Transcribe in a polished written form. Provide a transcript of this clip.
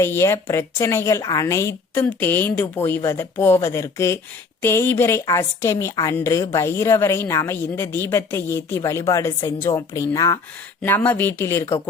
பிரச்சனைகள் அனைத்தும் தேய்ந்து போவதற்கு தேய்பிறை அஷ்டமி அன்று பைரவரை நாம இந்த தீபத்தை ஏற்றி வழிபாடு செஞ்சோம் அப்படின்னா நம்ம வீட்டில் இருக்கக்கூடிய